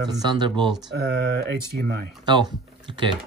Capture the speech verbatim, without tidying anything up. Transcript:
The Thunderbolt. Uh, H D M I. Oh, okay.